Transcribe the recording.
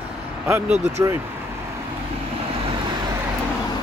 Another dream.